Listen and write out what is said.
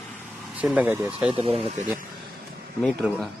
சீல்டம் கட்டியாச்சு. கைத்த பேர் எனக்கு தெரியும். மீட்ரு.